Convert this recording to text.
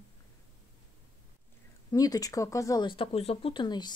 Ниточка оказалась такой запутанной.